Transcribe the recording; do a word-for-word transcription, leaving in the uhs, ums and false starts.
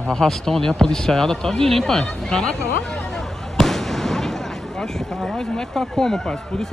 Arrastão ali, a policiaiada tá vindo, hein, pai? Caraca, lá. Acho, caralho, os moleque tá como, pai? Polícia.